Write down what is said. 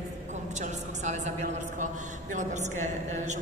Pčelarskog saveza Bjelovarsko-bilogorske.